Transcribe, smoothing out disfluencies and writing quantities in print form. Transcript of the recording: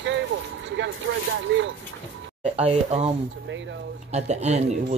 Cable. You got to thread that needle. I at the end it was.